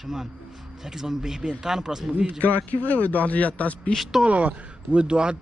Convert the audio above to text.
Mano, será que eles vão me arrebentar no próximo vídeo? Claro que vai, o Eduardo já tá as pistolas lá. O Eduardo.